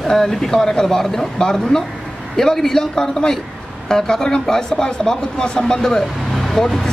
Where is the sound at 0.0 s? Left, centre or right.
Centre.